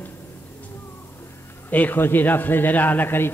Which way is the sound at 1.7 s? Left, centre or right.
Left.